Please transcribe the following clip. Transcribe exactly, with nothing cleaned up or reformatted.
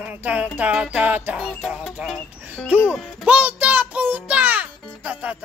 Ta ta ta ta ta ta. Tu puta puta. Ta ta ta.